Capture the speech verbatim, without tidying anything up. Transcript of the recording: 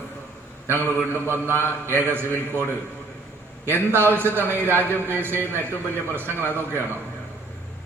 ഞങ്ങൾ വീണ്ടും വന്ന ഏക സിവിൽ കോഡ്. എന്താവശ്യത്താണ്? ഈ രാജ്യം ഫേസ് ചെയ്യുന്ന ഏറ്റവും വലിയ പ്രശ്നങ്ങൾ അതൊക്കെയാണോ?